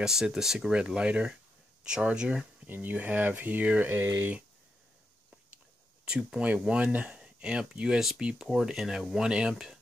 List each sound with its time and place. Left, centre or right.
0.0 s speech: centre
0.7 s speech: centre
2.6 s speech: right
3.9 s speech: right
6.0 s speech: centre